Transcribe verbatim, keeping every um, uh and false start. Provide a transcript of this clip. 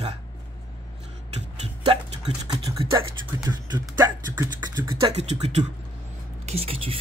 Qu'est-ce que tu